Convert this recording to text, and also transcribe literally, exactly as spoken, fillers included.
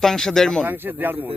শতাংশে দেড় মণ। শতাংশে দেড় মণ।